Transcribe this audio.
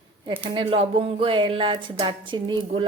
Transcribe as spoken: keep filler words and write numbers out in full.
এখানে লবঙ্গ, এলাচ, দারচিনি, গোলা।